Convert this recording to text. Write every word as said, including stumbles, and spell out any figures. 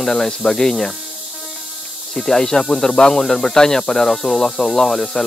Dan lain sebagainya. Siti Aisyah pun terbangun dan bertanya pada Rasulullah shallallahu alaihi wasallam.